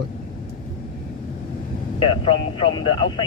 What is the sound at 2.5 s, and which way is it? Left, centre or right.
Speech, centre.